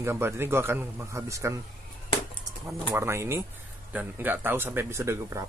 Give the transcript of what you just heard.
Gambar ini gue akan menghabiskan warna-warna ini dan nggak tahu sampai episode keberapa.